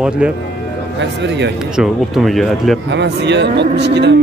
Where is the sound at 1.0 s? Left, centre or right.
Right.